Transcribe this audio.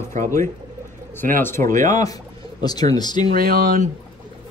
Probably. So now it's totally off. Let's turn the Stingray on.